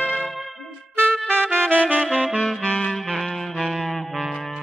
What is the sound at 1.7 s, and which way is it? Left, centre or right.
Saxophone, right.